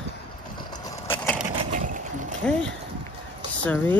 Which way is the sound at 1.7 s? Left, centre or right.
Right.